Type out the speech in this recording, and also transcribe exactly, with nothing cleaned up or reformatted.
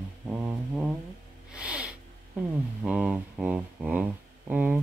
Mm-hmm. Mm-hmm.